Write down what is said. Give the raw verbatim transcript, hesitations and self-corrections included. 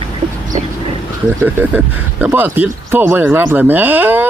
แต่พ่อติดโทรบ่อยากรับเลยแหม่